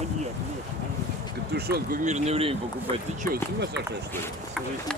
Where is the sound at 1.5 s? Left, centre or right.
Right.